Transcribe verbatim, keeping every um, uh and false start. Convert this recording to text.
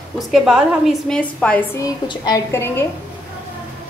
उसके बाद हम इसमें स्पाइसी कुछ ऐड करेंगे।